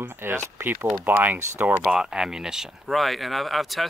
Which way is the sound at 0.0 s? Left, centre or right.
Right.